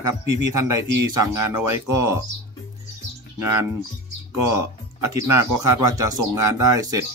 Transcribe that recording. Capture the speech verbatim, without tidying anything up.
ครับพี่ๆท่านใดที่สั่งงานเอาไว้ก็ งานก็อาทิตย์หน้าก็คาดว่าจะส่งงานได้เสร็จ